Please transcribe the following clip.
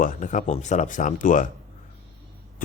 นะครับผมสลับ 3 ตัว